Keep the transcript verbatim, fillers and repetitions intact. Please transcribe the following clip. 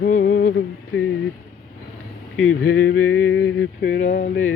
হতে কি ভেবে ফেরালে।